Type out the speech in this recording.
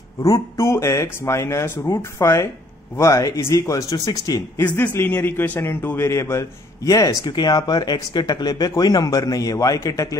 Root 2x minus root 5y is equals to 16. Is this linear equation in two variable? Yes, क्योंकि यहाँ पर x के टकले पे कोई नंबर नहीं है, y के टकले।